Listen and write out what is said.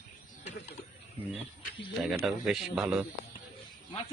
জায়গাটাও বেশ ভালো।